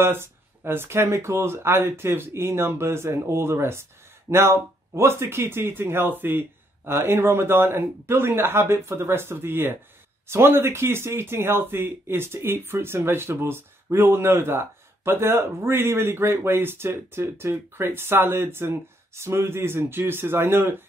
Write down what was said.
Worse as chemicals, additives, E-numbers, and all the rest. Now, what's the key to eating healthy in Ramadan and building that habit for the rest of the year? So one of the keys to eating healthy is to eat fruits and vegetables. We all know that. But there are really, really great ways to create salads and smoothies and juices. I know